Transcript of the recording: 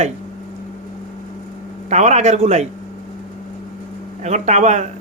Tower আগের গুলাই। এখন টাওয়ার।